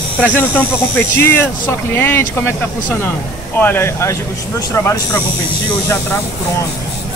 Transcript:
Trazendo tampo para competir, só cliente, como é que tá funcionando? Olha, os meus trabalhos para competir eu já trago pronto.